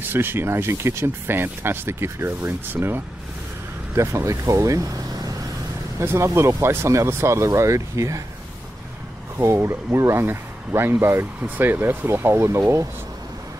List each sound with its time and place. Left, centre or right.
0.1 s speech: right
3.9 s speech: right
5.9 s speech: right
9.4 s speech: right